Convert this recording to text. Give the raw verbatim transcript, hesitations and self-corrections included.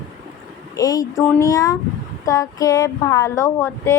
এই দুনিয়াটাকে ভালো হতে।